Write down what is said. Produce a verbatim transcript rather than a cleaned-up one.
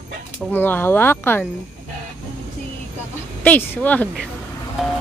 Huwag mo hahawakan. Tis, wag.